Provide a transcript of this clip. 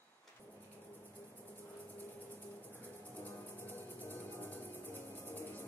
(no speech)